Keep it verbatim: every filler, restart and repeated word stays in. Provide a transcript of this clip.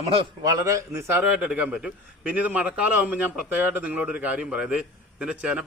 നമ്മൾ വളരെ നിസ്സാരമായിട്ട് എടുക്കാൻ പറ്റും. പിന്നെ ഇത് മഴക്കാലം ആകുമ്പോൾ ഞാൻ പ്രത്യേകമായിട്ട് നിങ്ങളോടൊരു കാര്യം പറയാം. ഇത് ഇതിന്റെ ചെന.